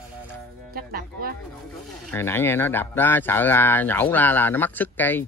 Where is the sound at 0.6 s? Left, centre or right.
Right.